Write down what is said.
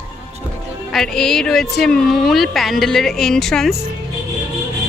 আর এই রয়েছে মূল প্যান্ডেলের এন্ট্রান্স।